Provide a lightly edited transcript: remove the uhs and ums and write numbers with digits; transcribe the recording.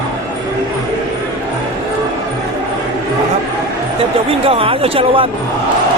ครับเทพจะวิ่งเข้าหาเจ้าชาละวัน